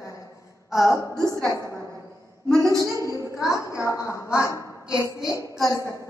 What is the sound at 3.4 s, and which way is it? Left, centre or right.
A woman's voice, left.